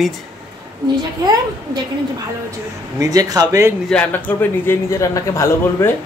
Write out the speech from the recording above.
নিজে খেয়ে দেখে নিতে ভালো হয়েছে। নিজে খাবে, নিজে রান্না করবে, নিজে নিজে রান্নাকে ভালো বলবে।